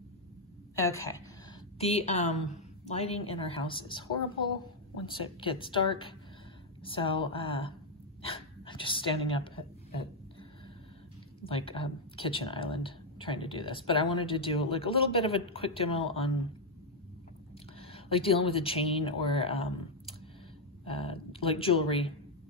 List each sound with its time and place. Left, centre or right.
0.7 s speech: centre
8.2 s a sound: centre
11.4 s speech: centre
17.7 s speech: centre